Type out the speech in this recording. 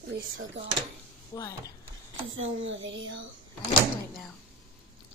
We forgot What? to film a video. I am right now.